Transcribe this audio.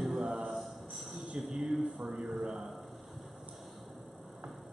To each of you for your.